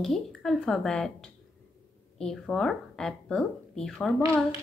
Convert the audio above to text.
Alphabet. A for apple, B for ball.